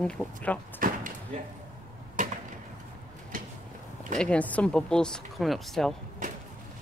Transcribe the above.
Dropped. Yeah. Again, some bubbles coming up still.